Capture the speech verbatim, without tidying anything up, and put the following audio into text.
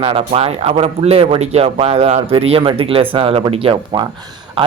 நடப்பான். அப்புறம் பிள்ளைய படிக்க வைப்பான். ஏதாவது பெரிய மெட்ரிகுலேஷன் அதில் படிக்க வைப்பான்.